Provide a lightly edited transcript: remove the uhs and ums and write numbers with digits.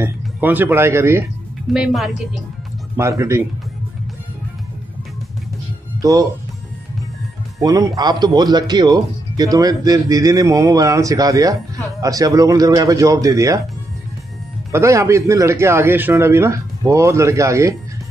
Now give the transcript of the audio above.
कौन सी पढ़ाई कर रही है? मैं मार्केटिंग। मार्केटिंग। तो पूनम, आप तो बहुत लकी हो कि तुम्हें तेरी दीदी ने मोमो बनाना सिखा दिया। हाँ। और सब लोगों ने तेरे को यहाँ पे जॉब दे दिया। पता है यहाँ पे इतने लड़के आ गए स्टूडेंट अभी ना, बहुत लड़के आ गए।